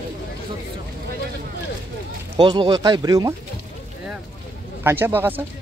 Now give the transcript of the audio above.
Қозылы қой қай, біреу ма? Иә. Қанша бағасы?